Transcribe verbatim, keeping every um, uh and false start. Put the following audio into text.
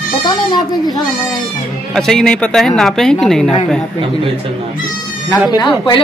पता नहीं नापे कि सर मैं। अच्छा, ये नहीं पता है नापे हैं कि नहीं नापे हैं? नापे ना पहले।